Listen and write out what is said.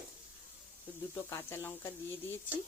তো দুটো কাঁচা লঙ্কা দিয়ে দিয়েছি।